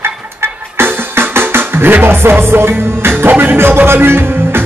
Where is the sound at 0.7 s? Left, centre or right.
Right.